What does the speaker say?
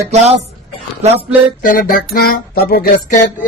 Clutch plate, তেলের ঢাকনা, তারপর গ্যাসকেট।